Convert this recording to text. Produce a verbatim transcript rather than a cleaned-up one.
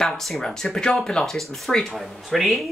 Bouncing around. So pyjama Pilates, and three times. Ready?